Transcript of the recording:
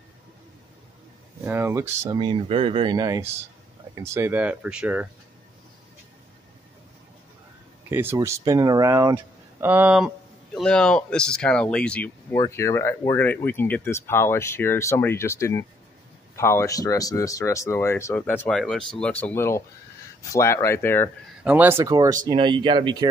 Yeah, it looks, I mean, very, very nice. I can say that for sure. Okay, so we're spinning around. You know, this is kind of lazy work here, but we can get this polished here. Somebody just didn't polish the rest of this the rest of the way, so that's why it looks a little flat right there. Unless, of course, you know, you got to be careful.